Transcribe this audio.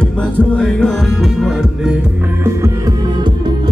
มาช่วยงานบุญวันนี้